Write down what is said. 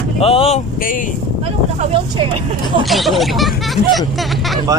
Oo, kay Ano ko naka-wheelchair?